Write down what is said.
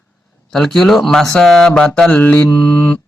তাহলে কি হলো? মাসাবাতাল্লিন।